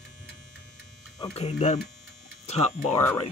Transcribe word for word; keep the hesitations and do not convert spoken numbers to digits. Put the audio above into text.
Okay, that top bar right